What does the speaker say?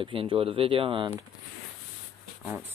Hope you enjoyed the video, and I'll